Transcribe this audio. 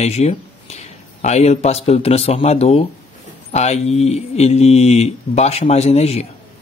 Energia. Aí ele passa pelo transformador, aí ele baixa mais energia.